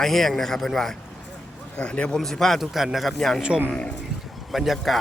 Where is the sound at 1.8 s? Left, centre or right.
Left.